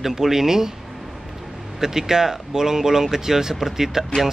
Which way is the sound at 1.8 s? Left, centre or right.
Centre.